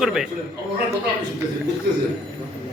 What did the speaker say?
করবে। ওনার কথা আমি শুনতেছি, বুঝতেছি।